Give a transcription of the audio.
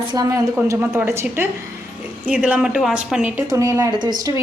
எல்லாமே வந்து கொஞ்சமாக தொடச்சிட்டு இதெல்லாம் மட்டும் வாஷ் பண்ணிவிட்டு துணியெல்லாம் எடுத்து வச்சுட்டு.